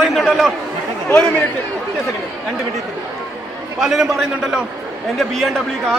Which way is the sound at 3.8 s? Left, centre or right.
Centre.